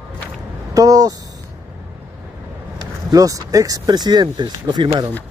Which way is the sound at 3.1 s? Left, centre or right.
Right.